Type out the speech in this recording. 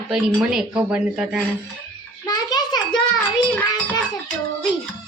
પડી મને ખબર નથી અટાણે. માં કે છે જોવી, માં કે છે જોવી.